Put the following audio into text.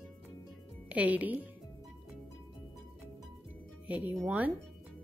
80, 81,